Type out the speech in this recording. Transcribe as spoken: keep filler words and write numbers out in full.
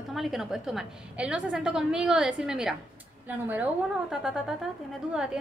Tomar y que no puedes tomar. Él no se sentó conmigo a decirme: "Mira, la número uno, ta, ta, ta, ta, ta, tiene duda, tiene